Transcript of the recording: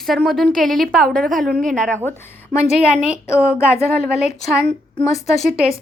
मिक्सरमधून केलेली पावडर घालून घेणार आहोत, म्हणजे याने गाजर हलव्याला एक छान मस्त अशी टेस्ट.